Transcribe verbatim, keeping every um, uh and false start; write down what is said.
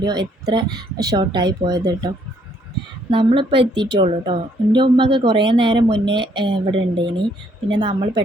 എത്ര ഷോർട്ടായി പോയത് കേട്ടോ. നമ്മളിപ്പോൾ എത്തിയിട്ടുള്ളൂ കേട്ടോ. എന്റെ ഉമ്മയൊക്കെ കുറേ നേരം മുന്നേ ഇവിടെ ഉണ്ടേനി. പിന്നെ നമ്മൾ.